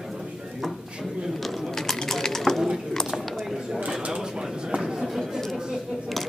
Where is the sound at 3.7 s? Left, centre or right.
Right.